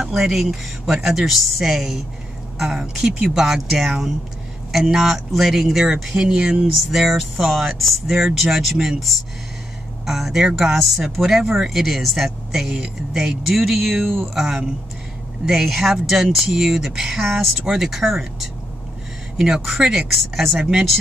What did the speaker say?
Letting what others say keep you bogged down, and not letting their opinions, their thoughts, their judgments, their gossip, whatever it is that they do to you, they have done to you, the past or the current. You know, critics, as I've mentioned